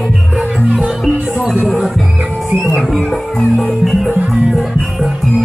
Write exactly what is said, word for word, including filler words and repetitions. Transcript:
Sohibul Hajat Sukoharjo.